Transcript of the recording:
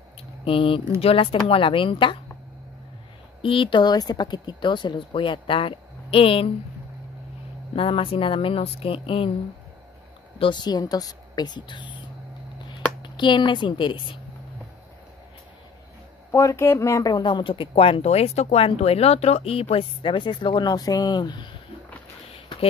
Yo las tengo a la venta. Y todo este paquetito se los voy a dar en nada más y nada menos que en 200 pesitos. Quien les interese. Porque me han preguntado mucho que cuánto esto, cuánto el otro. Y pues a veces luego no sé qué.